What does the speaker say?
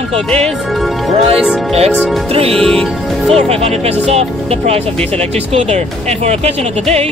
Code is BryceX3 for 500 pesos off the price of this electric scooter. And for a question of the day,